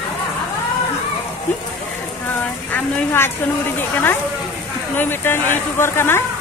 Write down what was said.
ᱦᱳᱭ, ᱟᱨ ᱱᱩᱭ ᱦᱚᱸ ᱟᱡ ᱠᱷᱚᱱ ᱦᱩᱰᱤᱧᱤᱡ ᱠᱟᱱᱟᱭ, ᱱᱩᱭ ᱢᱤᱫᱴᱟᱝ ᱤᱭᱩᱴᱩᱵᱟᱨ ᱠᱟᱱᱟᱭ᱾